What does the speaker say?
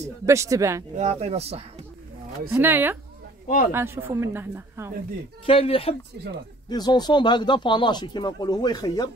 باش تبان. يعطينا الصحة. هنايا. Voilà. نشوفوا منا هنا ها. كاين اللي يحب des ensembles هكذا panaché كيما نقولوا، هو يخير.